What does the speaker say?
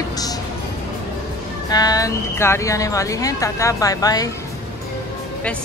And गाड़ी आने वाली है। Tata bye bye.